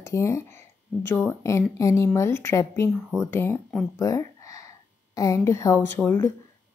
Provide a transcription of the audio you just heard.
हैं जो animal trapping होते हैं उन पर, and house hold.